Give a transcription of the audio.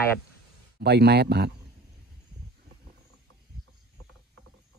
8 ម៉ែត្របាទ។